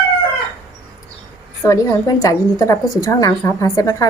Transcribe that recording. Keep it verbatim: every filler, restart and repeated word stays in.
สวัสดีค่ะเพื่อนๆจ๋ายินดีต้อนรับเข้าสู่ช่องนางฟ้าพาแซ่บนะคะ